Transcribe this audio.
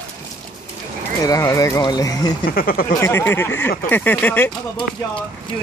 Mira, José, cómo le. How about both y'all?